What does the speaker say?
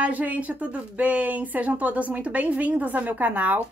Gente, tudo bem? Sejam todos muito bem-vindos ao meu canal.